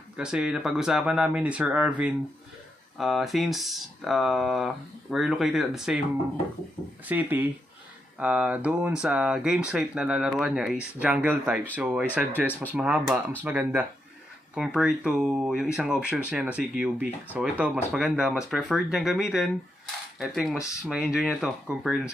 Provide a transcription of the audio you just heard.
Kasi napag-usapan namin ni Sir Arvin, since we're located at the same city, doon sa game site na lalaruan niya is jungle type. So I suggest mas mahaba, mas maganda compared to yung isang options niya na CQB. So ito, mas maganda, mas preferred niyang gamitin. I think mas ma-enjoy niya to compared.